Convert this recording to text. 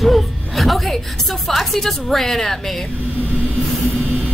Okay, so Foxy just ran at me.